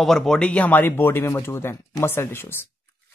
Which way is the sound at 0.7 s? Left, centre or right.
Left.